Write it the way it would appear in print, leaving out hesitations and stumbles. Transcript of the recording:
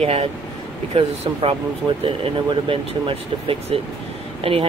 had because of some problems with it, and it would have been too much to fix it. And he had